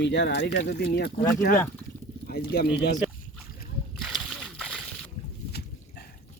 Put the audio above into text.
Metre আড়িটা যদি নিয়ে রাকিব। আজকে মিটার।